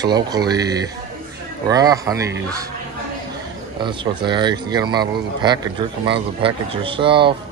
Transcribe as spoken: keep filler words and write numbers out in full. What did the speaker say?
Locally, raw honeys. That's what they are. You can get them out of a little package, drink them out of the package yourself.